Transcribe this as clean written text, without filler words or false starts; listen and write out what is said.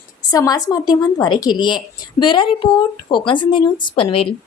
समाज माध्यमांद्वारे केली आहे. Bureau report, Konkan Sandhya news, Panvel.